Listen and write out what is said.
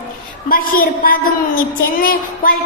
Basheer പതുങ്ങിച്ചെന്ന്.